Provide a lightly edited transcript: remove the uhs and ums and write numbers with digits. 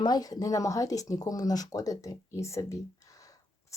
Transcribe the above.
Не намагайтесь нікому нашкодити і собі.